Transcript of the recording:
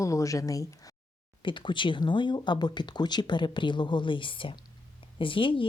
Положений під кучі гною або під кучі перепрілого листя. З.